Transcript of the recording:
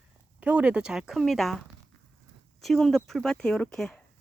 겨울에도 잘 큽니다. 지금도 풀밭에 이렇게.